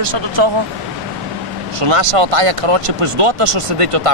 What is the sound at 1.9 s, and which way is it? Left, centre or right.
Speech, right.